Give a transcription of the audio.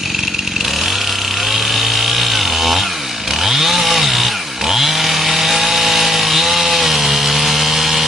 (no speech)